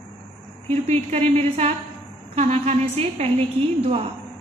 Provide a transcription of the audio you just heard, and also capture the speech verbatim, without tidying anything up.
फिर रिपीट करें मेरे साथ खाना खाने से पहले की दुआ।